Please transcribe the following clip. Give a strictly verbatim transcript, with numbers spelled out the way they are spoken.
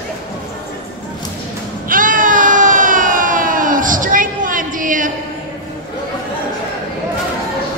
Oh, strike one, dear.